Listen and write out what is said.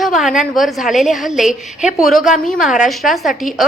वाहनांवर झालेले हल्ले हे पुरोगामी महाराष्ट्रासाठी.